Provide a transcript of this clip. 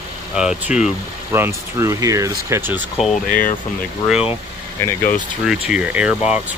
Tube runs through here. This catches cold air from the grill and it goes through to your air box.